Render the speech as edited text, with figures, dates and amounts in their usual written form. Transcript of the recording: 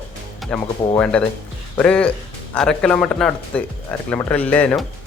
നമുക്ക് പോവേണ്ടത്. ഒരു അര കിലോമീറ്ററിനടുത്ത്, അര കിലോമീറ്റർ ഇല്ലേനും.